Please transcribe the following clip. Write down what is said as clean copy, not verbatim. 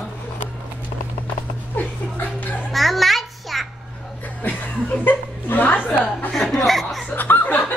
Mama. Masa. Masa.